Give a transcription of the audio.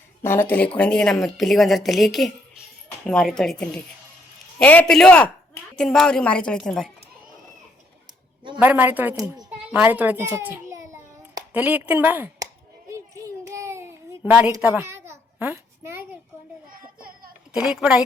ನಾನು ತಲೆ ಕೊಂಡು ಈಗ ನಮ್ಮ ಪಿಲ್ಲಿಗೆ ಒಂದರ ತಲೆ ಇಕ್ಕಿ ಮಾರಿ ತೊಳಿತೀನಿ ರೀ. ಏ ಪಿಲ್ಲು, ತಿನ್ ಬಾ ಅವ್ರಿಗೆ. ಮಾರಿ ತೊಳಿತೀನಿ ಬರ್ರಿ ಬರ್ರಿ, ಮಾರಿ ತೊಳಿತೀನಿ, ಮಾರಿ ತೊಳಿತೀನಿ. ಸ್ವಚ್ಛ ತಲೆ ಇಕ್ತೀನಿ ಬಾ. ಬ್ಯಾಡ, ಹಿಕ್ತಾ ಬಾ. ಹಾಂ, ತಲೆ ಇಕ್ಬೇಡ.